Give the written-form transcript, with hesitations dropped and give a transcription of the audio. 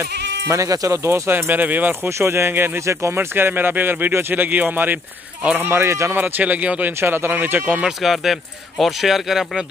मैंने कहा चलो दोस्त हैं मेरे, व्यूअर खुश हो जाएंगे। नीचे कमेंट्स करें, मेरा भी अगर वीडियो अच्छी लगी हो हमारी और हमारे ये जानवर अच्छे लगे हो तो इंशाअल्लाह ताला नीचे कमेंट्स कर दें और शेयर करें अपने।